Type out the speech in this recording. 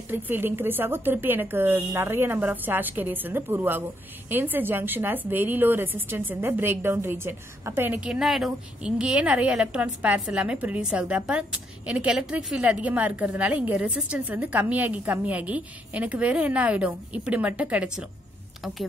Electric field increase ஆகும். திருப்பி எனக்கு நிறைய number of charge carriers வந்து உருவாகும். Hence junction has very low resistance in the break down region. அப்ப எனக்கு என்ன ஆயிடும்? இங்கேயே நிறைய எலக்ட்ரான்ஸ் பேர்ஸ் எல்லாமே ப்ரொடியூஸ் ஆகுது. அப்ப எனக்கு எலக்ட்ரிக் ஃபீல்டு அதிகமா இருக்கிறதுனால இங்க ரெசிஸ்டன்ஸ் வந்து கம்மியாகி கம்மியாகி எனக்கு வெறும் என்ன ஆயிடும்? இப்படி மட்டும் கிடைச்சிரும். ஓகே.